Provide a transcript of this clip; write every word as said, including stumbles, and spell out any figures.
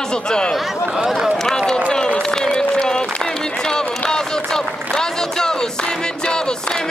Mazel tov. Mazel tov, Siman Tov, Siman Tov, Mazel tov, Mazel tov, Siman Tov, Siman.